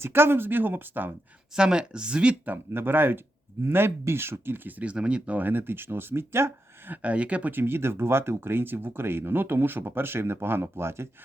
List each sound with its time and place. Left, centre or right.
0.0 s speech: right
1.5 s speech: centre
2.7 s speech: right
4.8 s speech: right
5.4 s speech: right
6.9 s speech: right
7.5 s speech: right